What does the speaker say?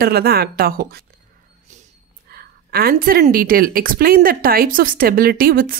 தான் act ஆகும். Answer in detail. Explain the types of stability with